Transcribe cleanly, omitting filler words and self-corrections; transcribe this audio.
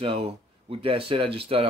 So with that said, I just thought I